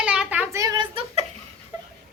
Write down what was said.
आता आमचं वेगळंच दुखतंय.